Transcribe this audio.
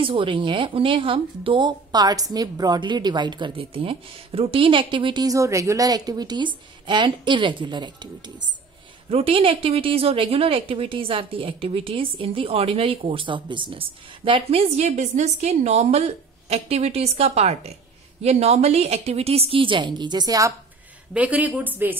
हो रही हैं उन्हें हम दो पार्ट्स में ब्रॉडली डिवाइड कर देते हैं, रूटीन एक्टिविटीज और regular activities and irregular activities. Routine activities और regular activities are the activities in the ordinary course of business. That means ये बिजनेस के नॉर्मल एक्टिविटीज का पार्ट है, ये नॉर्मली एक्टिविटीज की जाएंगी। जैसे आप बेकरी गुड्स बेच